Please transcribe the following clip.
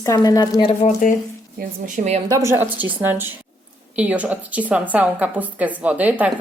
Nadmiar wody, więc musimy ją dobrze odcisnąć. I już odcisłam całą kapustkę z wody. Tak.